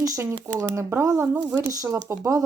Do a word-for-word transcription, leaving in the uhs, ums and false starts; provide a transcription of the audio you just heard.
Раніше ніколи не брала, ну, вирішила побалувати.